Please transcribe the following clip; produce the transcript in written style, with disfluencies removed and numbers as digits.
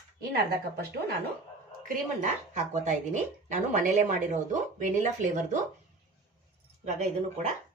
ಇನ್ನು ಅರ್ಧ ಕಪ್ಪಷ್ಟು ನಾನು ಕ್ರೀಮನ್ನು ಹಾಕೋತಾ ಇದ್ದೀನಿ. ನಾನು ಮನೇಲೇ ಮಾಡಿರೋದು, ವೆನಿಲಾ ಫ್ಲೇವರ್ದು. ಇವಾಗ ಇದನ್ನು ಕೂಡ.